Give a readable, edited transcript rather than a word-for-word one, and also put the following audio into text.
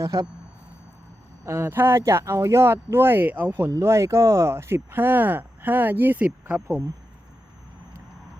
นะครับ ถ้าจะเอายอดด้วยเอาผลด้วยก็15 5 20ครับผม